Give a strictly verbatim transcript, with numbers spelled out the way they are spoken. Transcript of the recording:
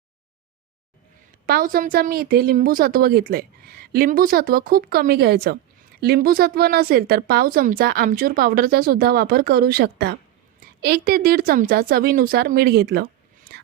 पाव चमचा मी इथे लिंबू सत्व घेतलंय. लिंबू सत्व खूप कमी घ्यायचं. लिंबू सत्व नसेल तर पाव चमचा आमचूर पावडरचा सुद्धा वापर करू शकता. एक ते दीड चमचा चवीनुसार मीठ घेतलं.